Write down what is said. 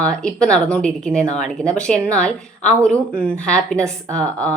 ഇപ്പം നടന്നുകൊണ്ടിരിക്കുന്നതെന്നാണ് കാണിക്കുന്നത്. പക്ഷെ എന്നാൽ ആ ഒരു ഹാപ്പിനെസ്.